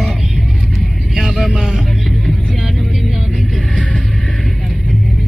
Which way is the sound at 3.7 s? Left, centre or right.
Left.